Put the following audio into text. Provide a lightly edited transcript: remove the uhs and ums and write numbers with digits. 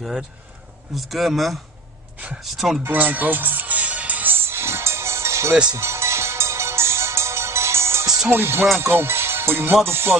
Good. What's good, man? It's Tony Blanco. Listen. It's Tony Blanco for you motherfuckers.